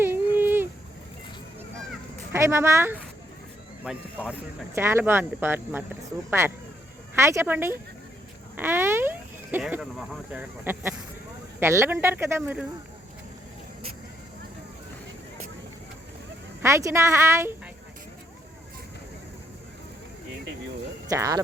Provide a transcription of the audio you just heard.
Hi మామా. మంచి park. చాలా బాగుంది పార్క్ మాత్రం, సూపర్. హాయ్ చెప్పండి. హాయ్. తెల్లగుంటారు కదా మీరు. హాయ్ చిన్న, హాయ్. ఏంటి వ్యూ? చాలా.